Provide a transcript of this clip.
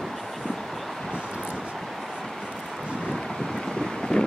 (no speech)